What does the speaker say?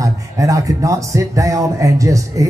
And I could not sit down and just